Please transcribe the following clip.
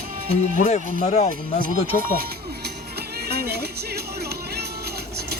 Buraya bunları al. Bunlar burada çok var. Evet.